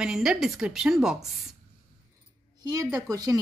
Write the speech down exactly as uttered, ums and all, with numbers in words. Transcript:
In the description box. Here the question.